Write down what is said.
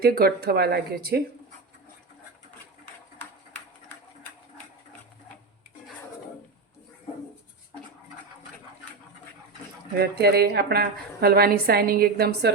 તે ઘટ થવા લાગ્યો છે. હવે અત્યારે આપણા હલવાની શાઇનિંગ એકદમ સરસ.